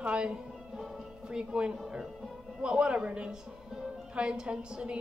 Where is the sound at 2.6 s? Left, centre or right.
Centre.